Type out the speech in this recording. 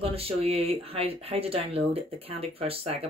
I'm going to show you how to download the Candy Crush Saga.